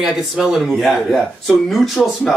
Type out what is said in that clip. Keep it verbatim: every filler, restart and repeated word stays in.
I could smell in a movie theater. Yeah, yeah. So neutral smell.